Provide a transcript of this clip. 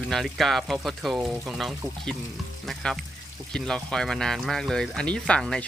นาฬิกา Paw Patrol ของน้องภูคินนะครับภูคินรอคอยมานานมากเลย อันนี้สั่งใน